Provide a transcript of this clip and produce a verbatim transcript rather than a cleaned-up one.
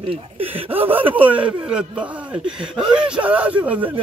আমার বউয়ে ফেরত পাই, আমি সারা জীবন।